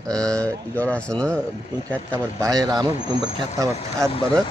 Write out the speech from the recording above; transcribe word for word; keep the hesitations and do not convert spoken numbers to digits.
e, idorasini bugun katta bir bayrami, bugun bir katta bir tadbiri.